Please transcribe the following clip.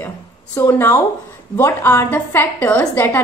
So now what are the factors that are